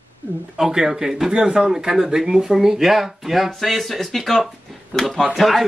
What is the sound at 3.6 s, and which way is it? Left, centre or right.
Speech, centre.